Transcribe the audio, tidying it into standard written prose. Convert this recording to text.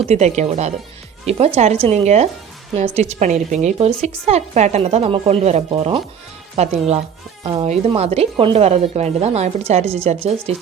சுற்றி தைக்கக்கூடாது. இப்போ சரிச்சு நீங்கள் ஸ்டிச் பண்ணியிருப்பீங்க. இப்போ ஒரு 6 ஆக்ட் பேட்டர்னை தான் நம்ம கொண்டு வர போகிறோம். பார்த்தீங்களா? இது மாதிரி கொண்டு வரதுக்கு வேண்டி தான் நான் இப்படி சரிச்சு சரிச்சு ஸ்டிச்.